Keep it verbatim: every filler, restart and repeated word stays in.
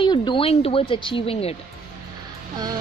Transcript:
You doing towards achieving it?